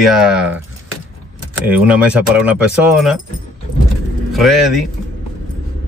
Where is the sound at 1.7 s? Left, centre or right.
Centre.